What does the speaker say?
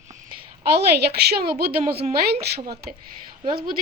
Але якщо ми будемо зменшувати, у нас буде.